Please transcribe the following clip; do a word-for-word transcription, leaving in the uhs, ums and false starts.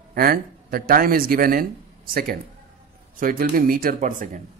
and the time is given in second. So it will be meter per second.